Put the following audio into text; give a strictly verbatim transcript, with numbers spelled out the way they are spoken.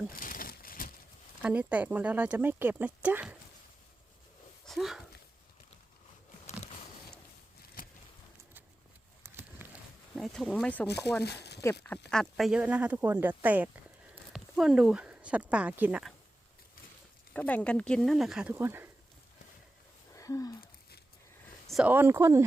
อันนี้แตกมาแล้วเราจะไม่เก็บนะจ๊ะ ในถุงไม่สมควรเก็บอัดอัดไปเยอะนะคะ ทุกคนเดี๋ยวแตก ทุกคนดูสัตว์ป่ากินอะ่ะ ก็แบ่งกันกินนั่นแหละค่ะทุกคน สอนคน